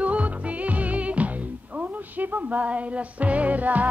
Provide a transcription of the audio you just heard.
Tutti, non uscivo mai la sera.